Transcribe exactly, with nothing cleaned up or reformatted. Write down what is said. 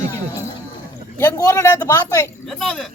எங்க ஊர்ல நேத்து பார்த்தேன். என்னது?